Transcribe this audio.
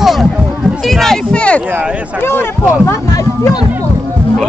Nice fish. Yeah, it's a beautiful, not nice, beautiful.